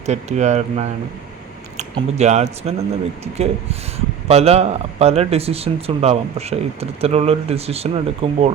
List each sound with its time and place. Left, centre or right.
0.0 s speech: right